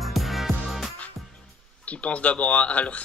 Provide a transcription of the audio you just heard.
Qui pensent d'abord à leur